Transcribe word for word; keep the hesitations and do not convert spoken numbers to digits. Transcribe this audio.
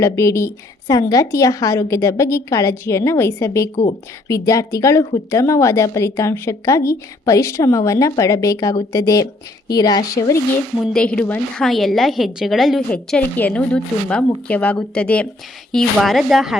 ಬೇಡಿ. ಸಂಗಾತಿಯ ಆರೋಗ್ಯದ ಬಗ್ಗೆ ಕಾಳಜಿಯನ್ನು ವಹಿಸಬೇಕು. ವಿದ್ಯಾರ್ಥಿಗಳು ಉತ್ತಮವಾದ ಫಲಿತಾಂಶಕ್ಕಾಗಿ ಪರಿಶ್ರಮವನ್ನು ಪಡಬೇಕಾಗುತ್ತದೆ. ಈ ರಾಶಿಯವರಿಗೆ ಮುಂದೆ ಇಡುವಂತಹ ಎಲ್ಲ ಹೆಜ್ಜೆಗಳಲ್ಲೂ ಎಚ್ಚರಿಕೆ ಅನ್ನುವುದು ತುಂಬ ಮುಖ್ಯವಾಗುತ್ತದೆ. ಈ ವಾರದ.